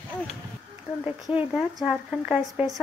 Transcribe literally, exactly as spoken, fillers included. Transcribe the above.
तो देखिए इधर झारखंड का स्पेशल।